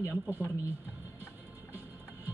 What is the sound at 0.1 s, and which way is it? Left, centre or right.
Speech, right.